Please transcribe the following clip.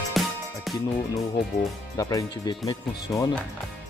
Aqui no robô dá pra gente ver como é que funciona.